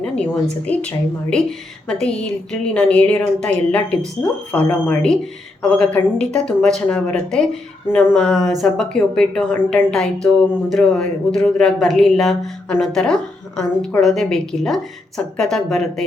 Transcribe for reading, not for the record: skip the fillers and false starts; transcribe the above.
ನೀವು ಒಂದ್ಸತಿ ಟ್ರೈ ಮಾಡಿ. ಮತ್ತು ಇದರಲ್ಲಿ ನಾನು ಹೇಳಿರೋಂಥ ಎಲ್ಲ ಟಿಪ್ಸ್ನು ಫಾಲೋ ಮಾಡಿ. ಆವಾಗ ಖಂಡಿತ ತುಂಬ ಚೆನ್ನಾಗಿ ಬರುತ್ತೆ. ನಮ್ಮ ಸಬ್ಬಕ್ಕಿ ಉಪ್ಪಿಟ್ಟು ಅಂಟಂಟಾಯಿತು, ಉದುರು ಉದುರಾಗಿ ಬರಲಿಲ್ಲ ಅನ್ನೋ ಥರ ಅಂದ್ಕೊಳ್ಳೋದೇ ಬೇಕಿಲ್ಲ, ಸಖತ್ತಾಗಿ ಬರುತ್ತೆ.